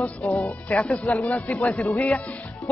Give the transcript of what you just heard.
O se hace algún tipo de cirugía.